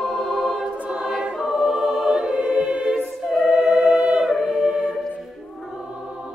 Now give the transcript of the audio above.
Thy Holy Spirit.